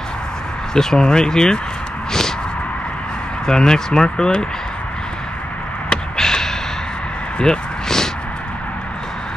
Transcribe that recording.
This one right here. Our next marker light. Yep.